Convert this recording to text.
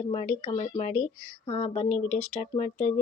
ಮಾಡಿ, ಕಮೆಂಟ್ ಮಾಡಿ. ಬನ್ನಿ, ವಿಡಿಯೋ ಸ್ಟಾರ್ಟ್ ಮಾಡ್ತಾ ಇದ್ದೀನಿ.